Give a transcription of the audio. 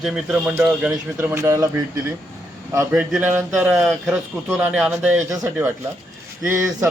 मित्रमंडळ गणेश मित्र मंडळाला भेट दिली. भेट दिल्यानंतर खरंच कुतूहल आणि आनंद याच्यासाठी वाटला की.